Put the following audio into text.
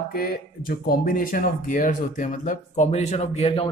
आपके जो combination of gears होते हैं, मतलब combination of gear का।